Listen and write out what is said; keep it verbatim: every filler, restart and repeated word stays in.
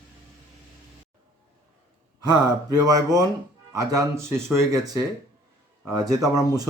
হ্যাঁ প্রিয় ভাই বোন, আজান শেষ হয়ে গেছে। যেহেতু আমরা মুসলমান।